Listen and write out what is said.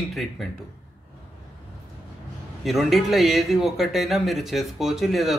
Treatment. ఈ రెండిట్లో ఏది ఒకటైనా మీరు చేసుకోవచ్చు, లేదా.